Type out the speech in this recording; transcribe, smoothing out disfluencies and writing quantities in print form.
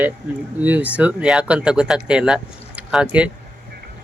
Views ಯಾಕಂತ ಗೊತ್ತಾಗ್ತಾ ಇಲ್ಲ. ಹಾಗೆ.